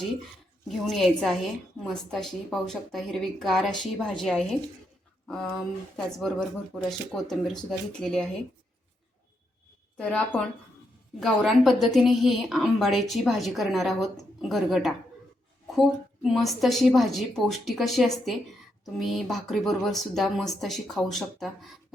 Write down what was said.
घेऊन यायचं आहे. मस्त अशी पाहू शकता हिरवीगार अशी भाजी आहे. त्याचबरोबर भरपूर अशी कोथिंबीरसुद्धा घेतलेली आहे. तर आपण गावरान पद्धतीने ही आंबाड्याची भाजी करणार आहोत. गरगटा खूप मस्त अशी भाजी, पौष्टिक अशी असते. तुम्ही भाकरीबरोबर सुद्धा मस्त अशी खाऊ शकता.